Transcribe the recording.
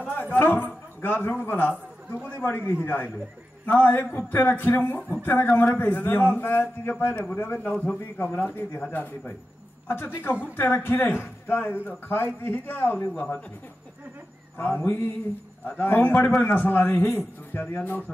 गल सुन भला, तू कुदी बड़ी गई जाए ले? ना, ये कुत्ते रखी रे, कुत्ते ने कमरे भेज दिए हूँ। मैं तुझे पहले बोलिया भाई 920 कमरा दी 1000 दी भाई। अच्छा, ठीक है, कुत्ते रखी रे। तां खाई दी ही ते औनी हुआ हाथी। हाँ, वही। कौन बड़ी बड़ी नस्ल आ रही ही? तू चल यार, 900।